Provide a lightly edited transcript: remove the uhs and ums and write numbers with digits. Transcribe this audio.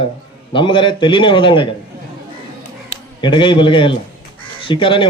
ನಮ್ಗರೆ ತಲಿನೇ ಹೋದಂಗ ಆಗ್ಯದ, ಎಡಗೈ ಬಲಗೈ ಎಲ್ಲ ಶಿಖರನೇ.